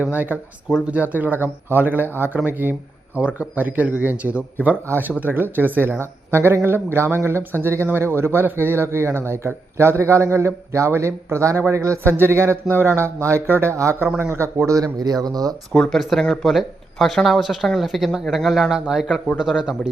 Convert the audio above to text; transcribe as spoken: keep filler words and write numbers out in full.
നായ്ക്കൾ സ്കൂൾ വിദ്യാർത്ഥികളടക്കം ആളുകളെ ആക്രമിക്കുകയും അവർക്ക് പരിക്കേൽക്കുകയും ചെയ്തു. ഇവർ ആശുപത്രികളിൽ ചികിത്സയിലാണ്. നഗരങ്ങളിലും ഗ്രാമങ്ങളിലും സഞ്ചരിക്കുന്നവരെ ഒരുപോലെ ഭീതിയിലാക്കുകയാണ് നായ്ക്കൾ. രാത്രികാലങ്ങളിലും രാവിലെയും പ്രധാന വഴികളിൽ സഞ്ചരിക്കാനെത്തുന്നവരാണ് നായ്ക്കളുടെ ആക്രമണങ്ങൾക്ക് കൂടുതലും ഇരയാകുന്നത്. സ്കൂൾ പരിസരങ്ങൾ പോലെ ഭക്ഷണാവശിഷ്ടങ്ങൾ ലഭിക്കുന്ന ഇടങ്ങളിലാണ് നായ്ക്കൾ കൂട്ടത്തോടെ തമ്പടിക്കുന്നത്.